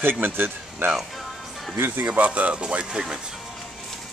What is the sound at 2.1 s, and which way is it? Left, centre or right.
Speech, right.